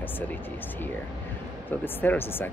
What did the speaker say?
Facilities here. So these terraces are